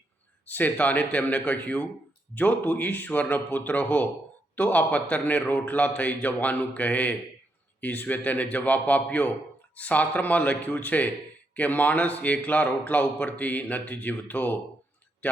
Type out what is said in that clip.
શેતાને તેમને કહ્યું, જો તું ઈશ્વરનો પુત્ર હો તો આ પથ્થરને રોટલા થઈ જવાનું કહે. ઈસુએ તેને જવાબ આપ્યો, શાસ્ત્રમાં લખ્યું છે કે માણસ એકલા રોટલા ઉપરથી નથી જીવતો.